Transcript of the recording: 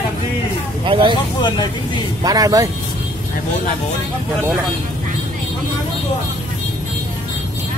Hai mấy? Vườn này cái gì? Bán hai mấy? 24, 24. 24 ạ.